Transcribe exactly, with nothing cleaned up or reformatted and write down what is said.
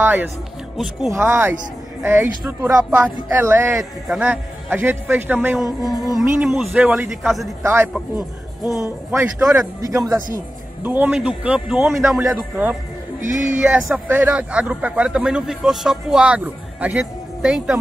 Os currais, é, estruturar a parte elétrica, né? A gente fez também um, um, um mini museu ali de Casa de Taipa com, com, com a história, digamos assim, do homem do campo, do homem e da mulher do campo. E essa feira agropecuária também não ficou só pro agro. A gente tem também